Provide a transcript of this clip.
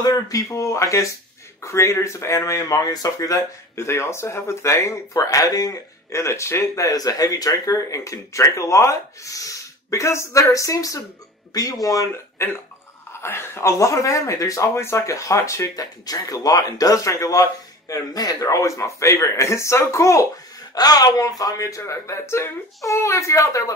Other people, I guess, creators of anime and manga and stuff like that, do they also have a thing for adding in a chick that is a heavy drinker and can drink a lot? Because there seems to be one in a lot of anime. There's always like a hot chick that can drink a lot and does drink a lot, and man, they're always my favorite, and it's so cool. Oh, I want to find me a chick like that too. Oh, if you're out there, let